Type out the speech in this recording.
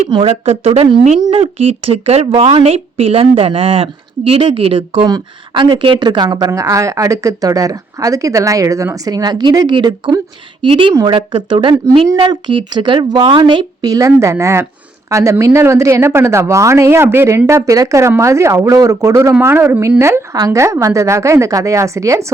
முழக்கத்துடன் மின்னல் கீற்றுக்கள் வானை பிளந்தன. கிடுகிடுக்கும் அங்கே கேட்டிருக்காங்க பாருங்க, அடுக்கு தொடர், அதுக்கு இதெல்லாம் எழுதணும் சரிங்களா. கிடுகிடுக்கும் இடி முழக்கத்துடன் மின்னல் கீற்றுகள் வானை பிளந்தன. அந்த மின்னல் வந்துட்டு என்ன பண்ணுதா, வானையே அப்படியே ரெண்டா பிளக்கிற மாதிரி அவ்வளோ ஒரு கொடூரமான ஒரு மின்னல் அங்கே வந்ததாக இந்த கதையாசிரியர்.